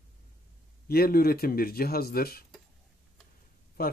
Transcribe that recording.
Yerli üretim bir cihazdır.